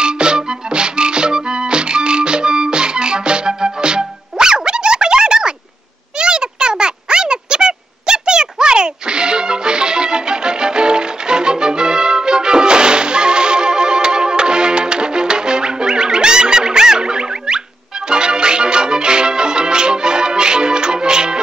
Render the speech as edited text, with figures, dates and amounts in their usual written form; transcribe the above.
Whoa! Why didn't you look where you were going? Belay the scuttlebutt. I'm the skipper. Get to your quarters.